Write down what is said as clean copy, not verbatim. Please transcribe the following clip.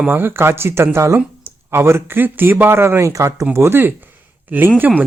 காட்சி தந்தாலும் அவருக்கு தீபாராதனை காட்டும்போது லிங்கம்.